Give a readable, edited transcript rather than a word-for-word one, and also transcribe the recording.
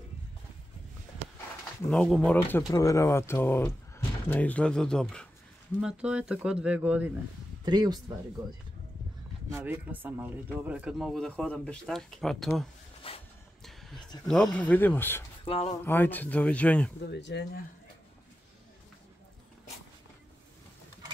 Nogu morate proveravati, ovo ne izgleda dobro. Ma to je tako 2 godine. 3 u stvari godine. Navikla sam, ali dobro je kad mogu da hodam bez štake. Pa to. Dobro, vidimo se. Hvala vam. Ajde, doviđenja. Doviđenja.